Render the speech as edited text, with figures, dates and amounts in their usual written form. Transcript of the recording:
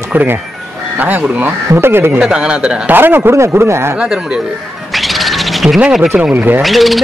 கொடுங்க. நான் ஏன் கொடுக்கணும்? முட்டை கேட்டீங்க. முட்டை தாங்க, நான் தரேன். தரங்க, கொடுங்க கொடுங்க. அதெல்லாம் தர முடியாது. என்னங்க பிரச்சனை உங்களுக்கு?